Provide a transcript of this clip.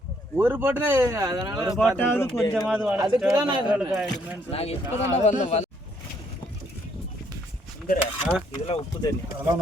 ஒரு பாட்டு அதனால ஒரு பாட்டாவது கொஞ்சமாவது அதுக்கு தான் நான் வளர்த்துட்டா ஆயிடுமேன்னு நாங்க இப்பதான் வந்தோம். சுந்தர, இதெல்லாம் உப்பு தண்ணி. அதெல்லாம்.